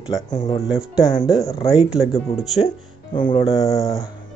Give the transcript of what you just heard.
உங்களோட left hand right லெக்கை பிடிச்சி உங்களோட.